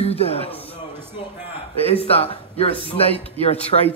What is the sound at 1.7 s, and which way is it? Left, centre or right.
Speech, centre.